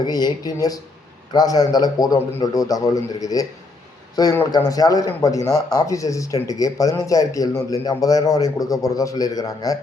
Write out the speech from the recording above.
18 years cross ஆயிருந்தாலே போதும் அப்படின்னு சொல்லிட்டு ஒரு தகவல் வந்துருக்குது. ஸோ இவங்களுக்கான சேலரின்னு பார்த்தீங்கன்னா ஆஃபீஸ் அசிஸ்டண்ட்டுக்கு 15,700லேருந்து 50,000 வரையும் கொடுக்க போகிறதா சொல்லியிருக்கிறாங்க.